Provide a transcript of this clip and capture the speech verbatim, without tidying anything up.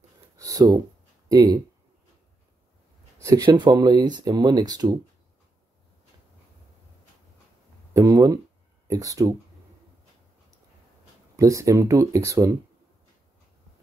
So A section formula is M one X two, M one X two plus M two X one.